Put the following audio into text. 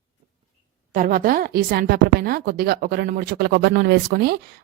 తర్వాత ఈ sand paper పైన కొద్దిగా ఒక 2-3 చుక్కల కొబ్బరి నూనె వేసుకొని.